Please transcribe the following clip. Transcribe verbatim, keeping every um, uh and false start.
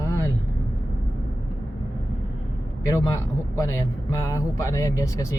Pero mahupa na yan. Mahupa na yan guys kasi.